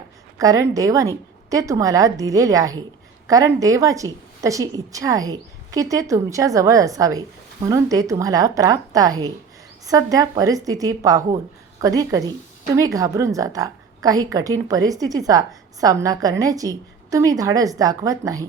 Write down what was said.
कारण देवाने ते तुम्हाला दिलेले आहे. कारण देवाची तशी इच्छा आहे की ते तुमच्याजवळ असावे, म्हणून ते तुम्हाला प्राप्त आहे. सध्या परिस्थिती पाहून कधीकधी तुम्ही घाबरून जाता. काही कठीण परिस्थितीचा सामना करण्याची तुम्ही धाडस दाखवत नाही.